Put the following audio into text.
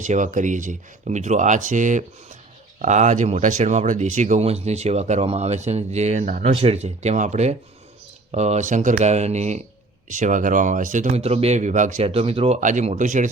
સેવા કરીએ છીએ. તો મિત્રો, આ છે, આ જે મોટા શેડમાં આપણે દેશી ગૌવંશની સેવા કરવામાં આવે છે અને જે નાનો શેડ છે તેમાં આપણે શંકર ગાયોની સેવા કરવામાં આવે છે. તો મિત્રો, બે વિભાગ છે. તો મિત્રો, આ જે મોટો શેડ.